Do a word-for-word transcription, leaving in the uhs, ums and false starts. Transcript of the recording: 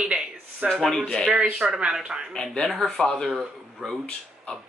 Days. So that was twenty days. A very short amount of time. And then her father wrote a